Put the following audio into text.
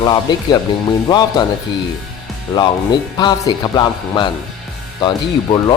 รอบได้เกือบ 10,000 รอบต่อนาที ลองนึกภาพเสียงคำรามของมัน ตอนที่อยู่บนรถ